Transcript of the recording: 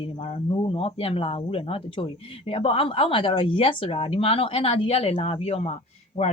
တွေမှာတော့ no နော်ပြန်မလာဘူးတဲ့နော်တချို့တွေဒီအပေါ်အောက်မှာကျတော့ yes ဆိုတာဒီမှာတော့ energy ကလည်းလာပြီးတော့မှဟိုဟာ။